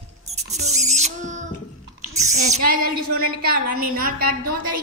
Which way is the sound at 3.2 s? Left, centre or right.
Right.